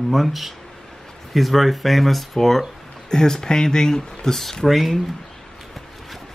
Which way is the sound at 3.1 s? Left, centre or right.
Left.